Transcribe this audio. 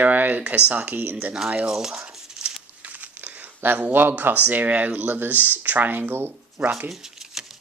Kosaki in Denial. Level 1, cost 0, Lovers Triangle, Raku.